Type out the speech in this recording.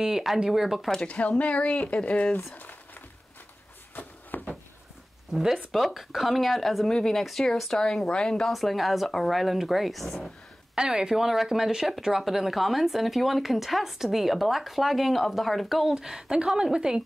The Andy Weir book project Hail Mary. It is this book coming out as a movie next year, starring Ryan Gosling as Ryland Grace. Anyway, if you want to recommend a ship, drop it in the comments, and if you want to contest the black flagging of the Heart of Gold, then comment with a